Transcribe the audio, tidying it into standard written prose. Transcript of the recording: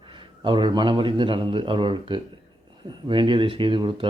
அவர்கள் மனமறிந்து நடந்து அவர்களுக்கு வேண்டியதை செய்து கொடுத்து.